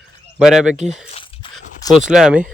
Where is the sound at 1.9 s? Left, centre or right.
Centre.